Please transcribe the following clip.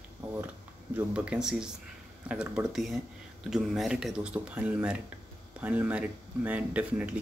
और जो वैकेंसीज अगर बढ़ती हैं तो जो मेरिट है दोस्तों, फाइनल मेरिट में डेफिनेटली।